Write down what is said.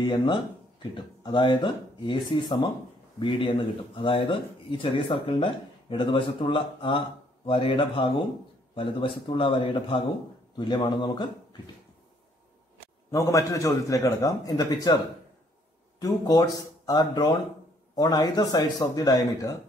എന്ന് കിട്ടും. അതായത് AC സമം BD എന്ന് കിട്ടും. അതായത് ഈ ചെറിയ സർക്കിളിന്റെ ഇടതുവശത്തുള്ള ആ വരയുടെ ഭാഗവും വലതുവശത്തുള്ള ആ വരയുടെ ഭാഗവും തുല്യമാണെന്ന് നമുക്ക് കിട്ടി. നമുക്ക് മറ്റൊരു ചോദ്യത്തിലേക്ക് കടക്കാം. In the picture two chords are drawn on either sides of the diameter.